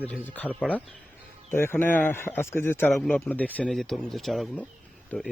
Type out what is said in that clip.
খারপাড়া। তো এখানে আজকে যে চারাগুলো আপনারা দেখছেন, এই যে তরমুজের চারাগুলো, তো